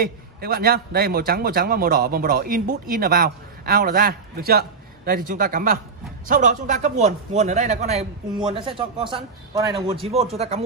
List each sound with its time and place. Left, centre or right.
0.0 s a man's voice: right